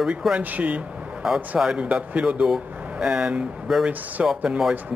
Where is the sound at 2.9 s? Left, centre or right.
Centre.